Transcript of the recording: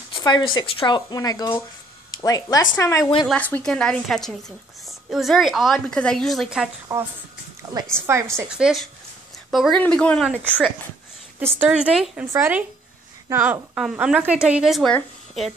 5 or 6 trout when I go. Like last time I went last weekend, I didn't catch anything. It was very odd because I usually catch off like 5 or 6 fish. But we're going to be going on a trip this Thursday and Friday. Now, I'm not going to tell you guys where.